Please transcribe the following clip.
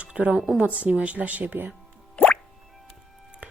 Którą umocniłeś dla siebie.